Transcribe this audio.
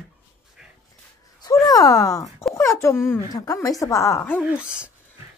소라, 코코야 좀 잠깐만 있어봐. 아이고, 씨.